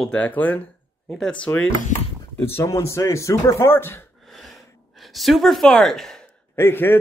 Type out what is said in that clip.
Declan, ain't that sweet? Did someone say super fart? Super fart! Hey kid.